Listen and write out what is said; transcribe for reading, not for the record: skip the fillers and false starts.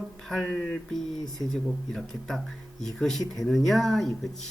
8b 세제곱 이렇게 딱 이것이 되느냐 이거지.